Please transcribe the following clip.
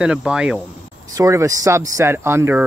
A biome, sort of a subset under